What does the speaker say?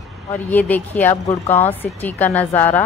और ये देखिए आप गुड़गांव सिटी का नज़ारा।